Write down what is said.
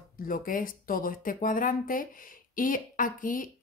Lo que es todo este cuadrante y aquí.